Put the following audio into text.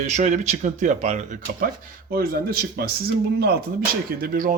Şöyle bir çıkıntı yapar kapak. O yüzden de çıkmaz. Sizin bunun altını bir şekilde bir